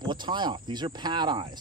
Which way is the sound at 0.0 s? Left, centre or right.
Centre.